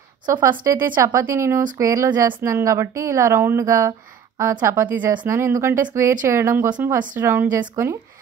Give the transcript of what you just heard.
So first అయితే చపాతీ నేను స్క్వేర్లో చేస్తున్నాను కాబట్టి ఇలా రౌండ్గా చపాతీ చేస్తున్నాను. ఎందుకంటే స్క్వేర్ చేయడం కోసం ఫస్ట్ రౌండ్ చేసుకొని.